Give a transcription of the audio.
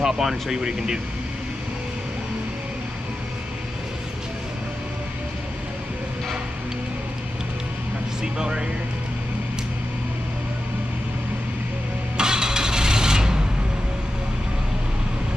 Hop on and show you what you can do. Got your seatbelt right here.